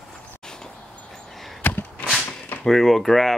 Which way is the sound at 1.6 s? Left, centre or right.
Left.